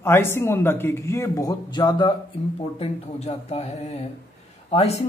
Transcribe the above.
Icing on the cake, ये बहुत ज़्यादा इंपॉर्टेंट हो जाता है। आइसिंग।